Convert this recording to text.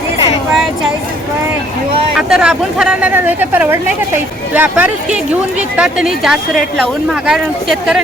30 रुपये, 40 रुपये. आता राबून खराणार हे काय परवड नाही का ताई? व्यापारीच की घेऊन विकतात त्यांनी जास्त रेट लावून, महागा शेतकऱ्यांना.